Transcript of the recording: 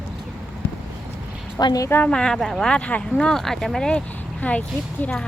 วันนี้ก็มาแบบว่าถ่ายข้างนอกอาจจะไม่ได้ถ่ายคลิปที่นะคะ.